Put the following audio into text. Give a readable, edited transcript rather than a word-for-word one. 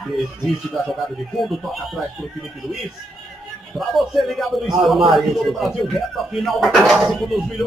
Desiste da jogada de fundo, toca atrás para o Felipe Luiz. Para você ligado no Esporte de todo o Brasil, reta final do Clássico dos Milhões.